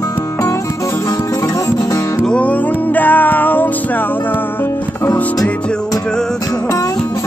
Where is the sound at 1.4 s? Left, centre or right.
Left.